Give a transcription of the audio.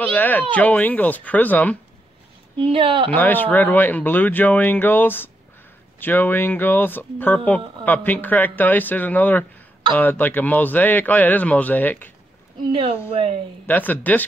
Look at that, Joe Ingles Prizm. No. Nice red, white, and blue Joe Ingles. Joe Ingles, purple, pink cracked ice. There's another, like a mosaic. Oh yeah, it is a mosaic. No way. That's a disc.